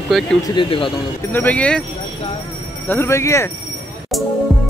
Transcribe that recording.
आपको एक क्यूट सी चीज़ दिखाता हूँ। कितने रुपए की है? 10 रुपए की है।